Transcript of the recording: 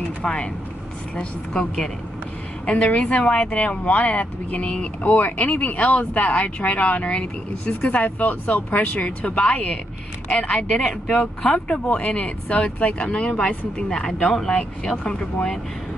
Fine, let's just go get it. And the reason why I didn't want it at the beginning or anything else that I tried on or anything, it's just because I felt so pressured to buy it and I didn't feel comfortable in it. So it's like, I'm not gonna buy something that I don't like, feel comfortable in.